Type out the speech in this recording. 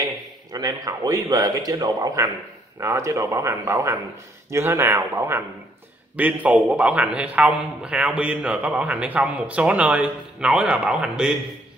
Anh em hỏi về cái chế độ bảo hành đó, chế độ bảo hành như thế nào, bảo hành pin phù có bảo hành hay không, hao pin rồi có bảo hành hay không. Một số nơi nói là bảo hành pin.